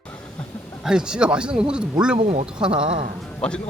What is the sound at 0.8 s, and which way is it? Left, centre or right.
Speech, centre.